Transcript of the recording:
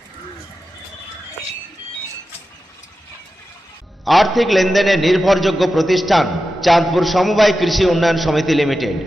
আর্থিক লেনদেনের নির্ভরযোগ্য প্রতিষ্ঠান চাঁদপুর সমবায় কৃষি উন্নয়ন সমিতি লিমিটেড।